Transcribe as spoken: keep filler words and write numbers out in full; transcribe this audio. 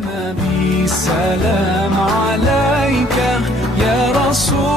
نبي سلام عليك يا رسول.